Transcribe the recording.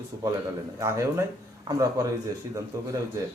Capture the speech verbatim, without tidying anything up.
কিছু বলে টলে নাই, আহেও নাই। আমরা পরে ওই যে সিদ্ধান্ত করে ওই যে।